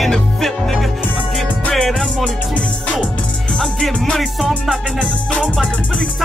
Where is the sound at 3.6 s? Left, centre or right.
Centre.